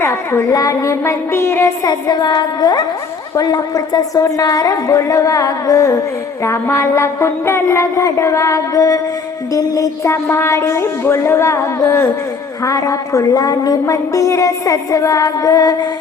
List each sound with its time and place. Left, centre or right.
0.0 s music: left
1.8 s a woman's voice: left
6.4 s music: left
12.6 s a woman's voice: left